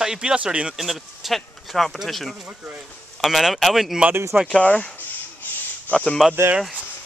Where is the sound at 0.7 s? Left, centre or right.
Centre.